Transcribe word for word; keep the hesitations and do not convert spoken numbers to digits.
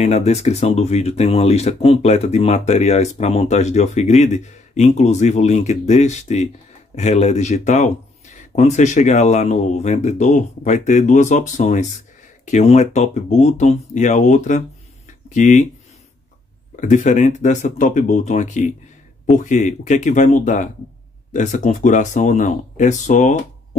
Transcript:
Na descrição do vídeo tem uma lista completa de materiais para montagem de off-grid, inclusive o link deste relé digital. Quando você chegar lá no vendedor, vai ter duas opções, que um é top button e a outra que é diferente dessa top button aqui. Porque o que é que vai mudar essa configuração ou não? É só